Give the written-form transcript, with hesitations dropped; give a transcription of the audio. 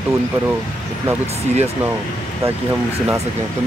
Tone पर हो, इतना कुछ सीरियस ना हो, ताकि हम सुना सकें। तो।